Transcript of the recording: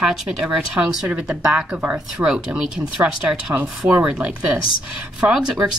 Attachment of our tongue sort of at the back of our throat, and we can thrust our tongue forward like this. Frogs, it works.